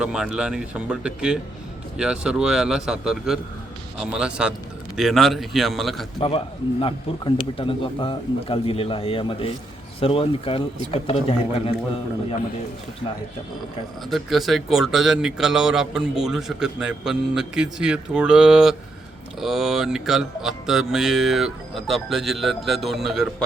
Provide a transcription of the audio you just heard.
मांडला आणि 100% या सर्व याला सातारकर आम्हाला साथ देणार ही आम्हाला खात्री. बाबा, नागपूर खंडपीठानं जो आता निकाल दिलेला आहे, यामध्ये सर्व निकाल एकत्र जाहीर करण्याचं यामध्ये सूचना आहेत, त्याबद्दल काय सांगाल? आता कसं आहे, कोर्टाच्या निकालावर आपण बोलू शकत नाही, पण नक्कीच हे थोडं निकाल आत्ता म्हणजे आता आपल्या जिल्ह्यातल्या दोन नगरपालिका.